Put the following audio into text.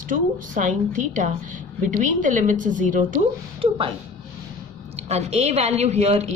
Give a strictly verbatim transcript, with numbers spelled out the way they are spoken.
two sine theta between the limits zero to two pi. And a value here.